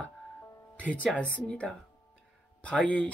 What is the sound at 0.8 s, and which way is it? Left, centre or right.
Speech, centre.